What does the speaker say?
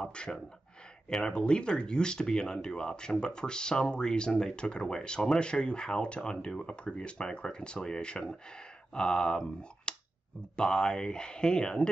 Option. And I believe there used to be an undo option, but for some reason they took it away. So I'm going to show you how to undo a previous bank reconciliation by hand.